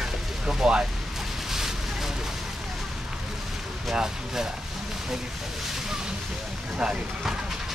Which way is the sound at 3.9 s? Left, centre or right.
Centre.